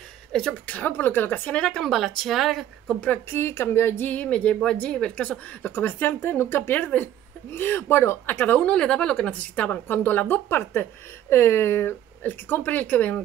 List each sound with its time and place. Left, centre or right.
0.3 s speech: centre
0.7 s a woman's voice: left
1.8 s speech: centre
3.3 s a woman's voice: left; by 5.7 s centre
5.7 s speech: left
8.3 s a woman's voice: left
8.6 s a woman's voice: centre